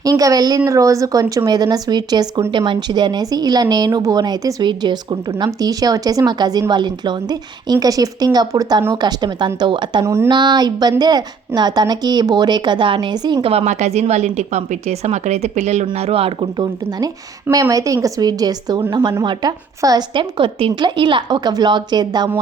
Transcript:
ఇంకా వెళ్ళిన రోజు కొంచెం ఏదైనా స్వీట్ చేసుకుంటే మంచిది అనేసి ఇలా నేను భువన్ అయితే స్వీట్ చేసుకుంటున్నాం. తీషా వచ్చేసి మా కజిన్ వాళ్ళ ఇంట్లో ఉంది. ఇంకా షిఫ్టింగ్ అప్పుడు తను కష్టమే, తను ఉన్న ఇబ్బందే, తనకి బోరే కదా అనేసి ఇంకా మా కజిన్ వాళ్ళ ఇంటికి పంపించేసాం. అక్కడైతే పిల్లలు ఉన్నారు, ఆడుకుంటూ ఉంటుందని మేమైతే ఇంకా స్వీట్ చేస్తూ ఉన్నాం అనమాట. ఫస్ట్ టైం కొత్త ఇంట్లో ఇలా ఒక వ్లాగ్ చేద్దాము.